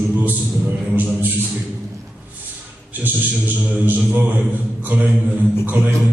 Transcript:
Było super, ale nie można mieć wszystkiego. Cieszę się, że Wołek kolejny.